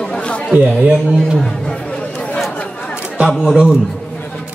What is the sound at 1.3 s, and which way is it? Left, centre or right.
Chatter, centre.